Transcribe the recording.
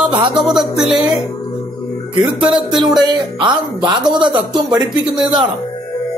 ഭാഗവതത്തിലെ കീർത്തനത്തിലൂടെ ആ ഭാഗവത തത്വം പഠിപ്പിക്കുന്ന ഇതാണ്.